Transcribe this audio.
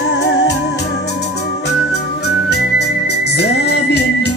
Ra biển.